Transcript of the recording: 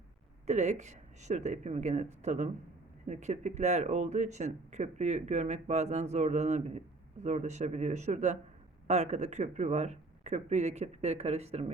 Direkt şurada ipimi gene tutalım. Şimdi kirpikler olduğu için köprüyü görmek bazen zorlaşabiliyor. Şurada arkada köprü var. Köprüyle kirpikleri karıştırmayalım.